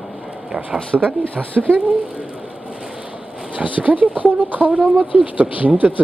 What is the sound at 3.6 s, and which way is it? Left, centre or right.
Speech, right.